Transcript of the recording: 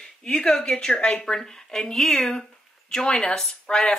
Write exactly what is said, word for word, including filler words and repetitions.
You go get your apron and you join us right after.